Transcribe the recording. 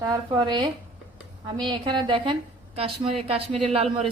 তারপরে আমি এখানে দেখেন কাশ্মীরি লাল মরিচ।